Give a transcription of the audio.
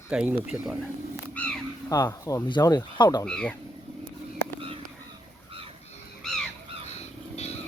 ကန်ကြီးလိုဖြစ်သွားတယ်ဟာဟောမိချောင်းတွေဟောက်တောင်နေပဲ။